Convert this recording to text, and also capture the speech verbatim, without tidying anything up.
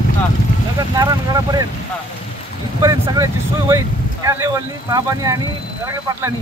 लगत नारायणगडापर्यंत इथपर्यंत सगळ्याची सोय होईल या लेवलनी बाबांनी आणि जरांगे पाटलांनी.